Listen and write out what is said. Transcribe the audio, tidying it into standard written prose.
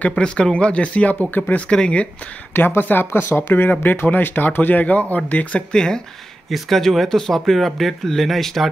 Press करूंगा। जैसे ही आप ओके प्रेस करेंगे तो यहाँ पर से आपका सॉफ्टवेयर अपडेट होना स्टार्ट हो जाएगा और देख सकते हैं इसका जो है तो सॉफ्टवेयर अपडेट लेना स्टार्ट।